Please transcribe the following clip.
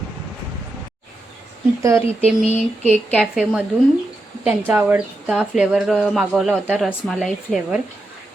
तर इथे मी केक कॅफेमधून त्यांचा आवडता फ्लेवर मागवला होता, रसमलाई फ्लेवर.